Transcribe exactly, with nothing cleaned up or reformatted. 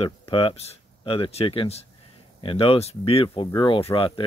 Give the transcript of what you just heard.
Pups, other chickens, and those beautiful girls right there.